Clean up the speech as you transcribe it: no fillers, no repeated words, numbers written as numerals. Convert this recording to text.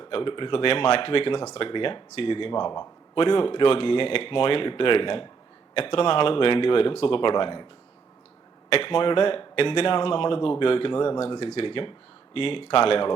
ഒരു ഹൃദയം മാറ്റിവെക്കുന്ന ശസ്ത്രക്രിയ ചെയ്യുകയും ആവാം. ഒരു രോഗിയെ എക്മോയിൽ ഇട്ട് കഴിഞ്ഞാൽ എത്ര നാൾ വേണ്ടി വരും സുഖപ്പെടാനായിട്ട്? എക്മോയുടെ എന്തിനാണ് നമ്മളിത് ഉപയോഗിക്കുന്നത് എന്നതനുസരിച്ചിരിക്കും ഈ കാലയളവ്.